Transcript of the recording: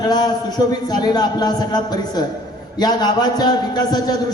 सगळा सुशोभित झालेला आपला सगळा परिसर या गावाच्या विकासाच्या दृष्टीने.